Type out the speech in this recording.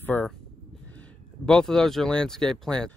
Fir. Both of those are landscape plants.